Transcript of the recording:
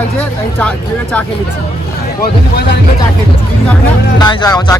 লাগছে, তাই চা খেয়ে নিচ্ছি। পয়সা নিলে চা খেয়ে নিচ্ছি। তুই খাবি না? না, আমি চা।